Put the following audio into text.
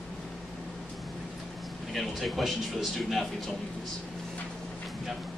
And again, we'll take questions for the student athletes only, please. Yeah.